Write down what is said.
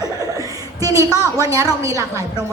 ทีนี้ก็วันนี้เรามีหลากหลายโปรโม